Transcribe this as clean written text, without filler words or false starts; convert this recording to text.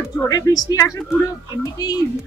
জোরে বৃষ্টি আসে পুরো এমনিতেই।